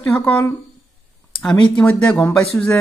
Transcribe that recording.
সকল, আমি ইতিমধ্যে গম পাইছোঁ যে।